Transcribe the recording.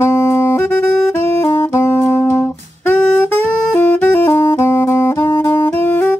(no speech)